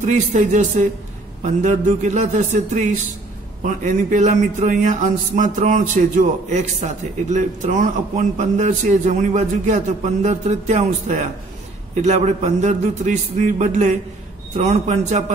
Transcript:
30 થઈ જશે. 15 દુ કેટલા થશે? 30. પણ એની પહેલા મિત્રો, અહીંયા અંશમાં 3 છે, જુઓ, એક્સ સાથે, એટલે 3 અપોન 15 છે, એ જમણી બાજુ ગયા તો 15 તૃતીયાંશ થયા. એટલે આપણે 15 દુ 30ની બદલે 3 પંચા.